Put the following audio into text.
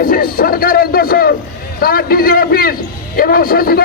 সরকারের দোষর, তার ডিজি অফিস এবং সচিব।